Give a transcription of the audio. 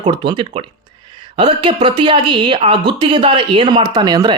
ಕೊಡ್ತು ಅಂತ ಇಟ್ಕೊಳ್ಳಿ. ಅದಕ್ಕೆ ಪ್ರತಿಯಾಗಿ ಆ ಗುತ್ತಿಗೆದಾರ ಏನು ಮಾಡ್ತಾನೆ ಅಂದ್ರೆ,